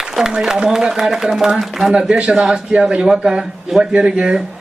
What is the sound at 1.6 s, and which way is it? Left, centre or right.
Speech, centre.